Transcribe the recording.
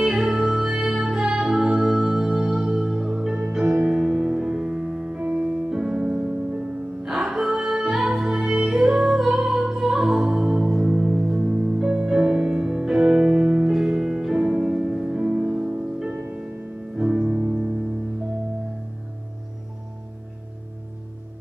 You will go. I go wherever you will go.